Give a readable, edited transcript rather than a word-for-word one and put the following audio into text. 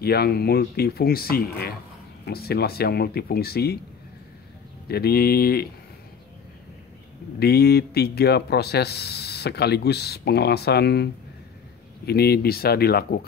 Yang multifungsi ya, mesin las yang multifungsi. Jadi di tiga proses sekaligus pengelasan ini bisa dilakukan.